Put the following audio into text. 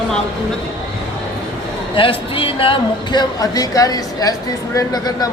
આવતું નથી. એસટીના મુખ્ય અધિકારી, એસટી સુરેન્દ્રનગરના.